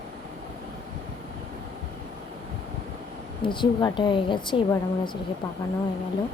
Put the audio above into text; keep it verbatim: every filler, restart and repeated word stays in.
লিচিও কাটা হয়ে গেছে, এবার আমরা সেটাকে পাকানো হয়ে গেল।